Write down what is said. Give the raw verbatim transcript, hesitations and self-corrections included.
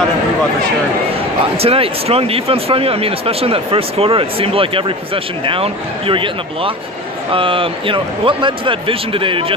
To improve on for sure. Uh, tonight, strong defense from you. I mean, especially in that first quarter, it seemed like every possession down, you were getting a block. Um, you know, what led to that vision today to just